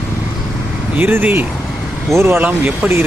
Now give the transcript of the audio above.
இறுதி ஊர்வலம் எப்படி